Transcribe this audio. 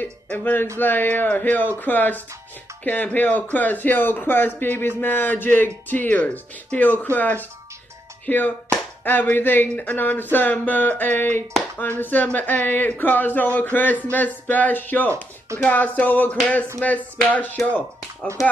Infinite Slayer, Hillcrest, Camp Hillcrest, Hillcrest, Baby's Magic Tears, Hillcrest, Hill, everything, and on December 8th, crossover Christmas special, crossover Christmas special.